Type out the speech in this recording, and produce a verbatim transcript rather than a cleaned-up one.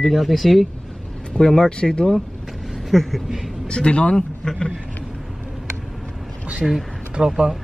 Bigyan natin si Kuya Mark Sido, si Dilon, si Tropa.